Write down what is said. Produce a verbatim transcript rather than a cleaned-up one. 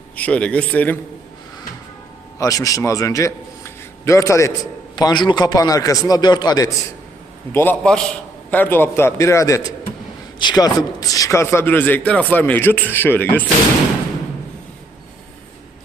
Şöyle gösterelim. Açmıştım az önce. dört adet panjurlu kapağın arkasında dört adet dolap var. Her dolapta birer adet çıkartı, çıkartılabilir özellikle raflar mevcut. Şöyle gösterelim.